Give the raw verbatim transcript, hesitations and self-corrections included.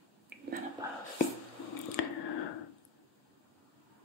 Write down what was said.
Then above.